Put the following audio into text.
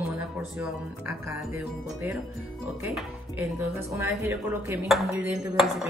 Una porción acá de un gotero, ¿ok? Entonces, una vez que yo coloqué mi jengibre dentro del recipiente,